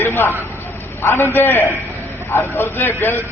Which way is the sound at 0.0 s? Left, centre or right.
Left.